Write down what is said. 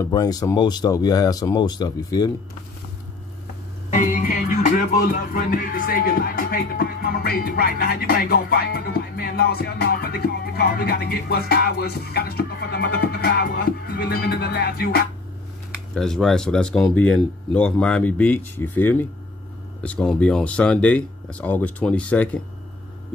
Bring some more stuff. We'll have some more stuff, you feel me? Hey, can you dribble a grenade to save your life? You paid the price, mama raised you right. Now you ain't gon' fight for the white man lost. Hell no, for the cause, because we gotta get what's ours. Gotta struggle for the motherfucking power. 'Cause we living in the last few hours. That's right. So that's gonna be in North Miami Beach, you feel me? It's gonna be on Sunday. That's August 22nd.